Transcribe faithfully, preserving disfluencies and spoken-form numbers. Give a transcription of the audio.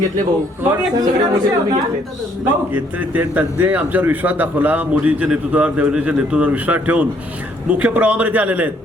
घेतले भाऊ, सगळे मोठे तुम्ही घेतले. घेतले ते त्यांनी आमच्यावर विश्वास दाखवला. मोदींच्या नेतृत्वावर, देवेंद्रच्या नेतृत्वावर विश्वास ठेवून मुख्य प्रवाहामध्ये ते आलेले आहेत.